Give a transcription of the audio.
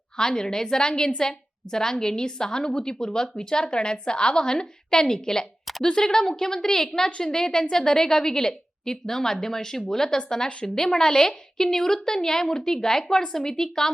हा निर्णय जरांगेंचा आहे. जरांगेंनी सहानुभूतीपूर्वक विचार करण्याचं आवाहन त्यांनी केलंय. दुसरीकडे मुख्यमंत्री एकनाथ शिंदे हे त्यांच्या दरेगावी गेले. तिथनं माध्यमांशी बोलत असताना शिंदे म्हणाले की निवृत्त न्यायमूर्ती गायकवाड समिती काम